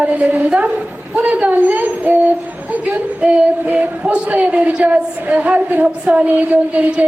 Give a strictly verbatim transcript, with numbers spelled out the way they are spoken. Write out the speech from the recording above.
İdarelerinden. Bu nedenle e, bugün e, e, postaya vereceğiz, e, her bir hapishaneye göndereceğiz.